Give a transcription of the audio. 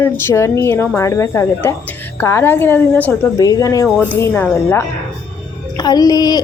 Journey ಏನೋ ಮಾಡಬೇಕಾಗತ್ತೆ. ಕಾರಾಗಿರೋದ್ರಿಂದ ಸ್ವಲ್ಪ ಬೇಗನೆ ಹೋದ್ವಿ ನಾವೆಲ್ಲ ಅಲ್ಲಿ.